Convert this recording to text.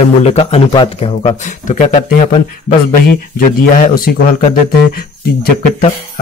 मूल्य का अनुपात क्या होगा। तो क्या करते हैं अपन, बस वही जो दिया है उसी को हल कर देते हैं। जब कितना?